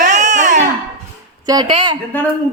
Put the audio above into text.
ചേട്ടേ. എന്താണ്?